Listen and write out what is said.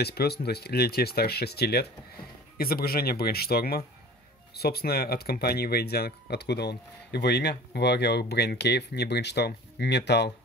6+, ну, то есть для детей старше 6 лет. Изображение Брейншторма, собственно, от компании Weijiang, откуда он. Его имя Warrior Brain Cave, не Brainstorm, Металл.